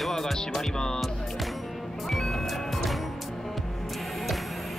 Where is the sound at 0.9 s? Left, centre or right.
Centre.